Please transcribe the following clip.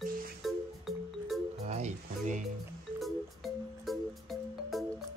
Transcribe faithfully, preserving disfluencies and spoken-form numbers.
はい、いい子ね。